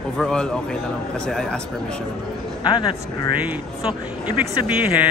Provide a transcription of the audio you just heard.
Overall, okay na lang kasi I asked permission naman. Ah, that's great. So, ibig sabihin,